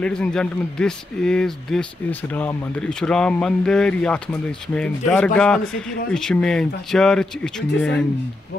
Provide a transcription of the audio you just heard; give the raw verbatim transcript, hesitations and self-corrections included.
Ladies and gentlemen, this is this is Ram Mandir. यह Ram Mandir, यथ मंज यह मेन दरगाह, यह मेन चर्च, यह मेन।